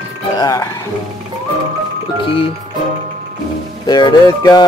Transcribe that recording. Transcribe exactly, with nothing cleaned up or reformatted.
Ah. Okay. There it is, guys.